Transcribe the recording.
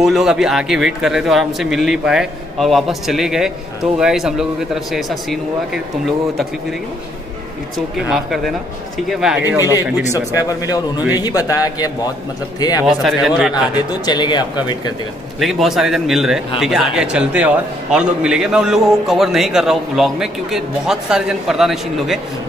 वो लोग अभी आके वेट कर रहे थे और हमसे मिल नहीं पाए और वापस चले गए। तो गाइस हम लोगों की तरफ से ऐसा सीन हुआ कि तुम लोगों को तकलीफ मिलेगी, it's okay, माफ़ कर देना, ठीक है। मैं आगे मिले कुछ सब्सक्राइबर मिले और उन्होंने ही बताया कि बहुत मतलब थे बहुत सारे जन आधे तो चले गए आपका वेट करते करते, लेकिन बहुत सारे जन मिल रहे, ठीक है। आगे चलते और लोग मिलेंगे। मैं उन लोगों को कवर नहीं कर रहा हूँ ब्लॉग में क्योंकि बहुत सारे जन पर्दा नशीन लोग हैं।